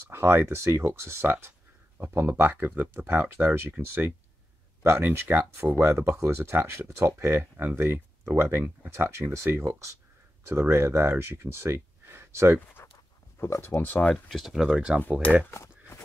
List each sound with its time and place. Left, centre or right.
0.1 s speech: right
5.8 s speech: right
12.8 s dog: left
13.4 s speech: left
13.7 s speech: left
14.3 s speech: centre